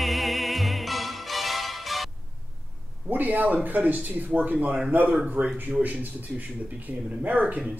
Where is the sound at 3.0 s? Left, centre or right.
Right.